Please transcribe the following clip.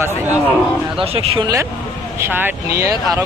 আছে। দর্শক শুনলেন, 60 নিয়ে আরো।